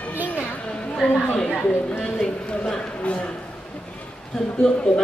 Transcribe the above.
Linh nào? Câu hỏi của Nga dành cho bạn là thần tượng của bạn.